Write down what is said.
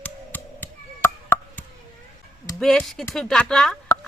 বেশ কিছু ডাটা।